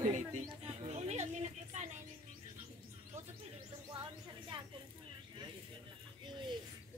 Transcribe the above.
Umi, umi na pa na ini. Puto pwede itong kuhaon sa ridakon.